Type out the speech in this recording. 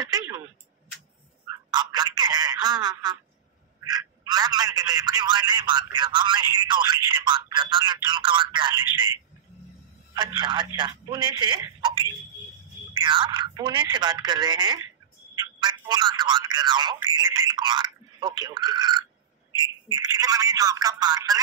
पे ही हूँ। आप घर पे हैं? हाँ हाँ हाँ। मैम मैं डिलीवरी बॉय नहीं बात कर रहा, मैं हेड ऑफिस से बात कर रहा हूँ, नितिन कुमार दिल्ली से। अच्छा अच्छा, पुणे से? ओके। क्या? पुणे से बात कर रहे हैं? मैं पूना से बात कर रहा हूँ, Nitin Kumar. Okay okay. Actually ma'am ये जो आपका पार्सल है।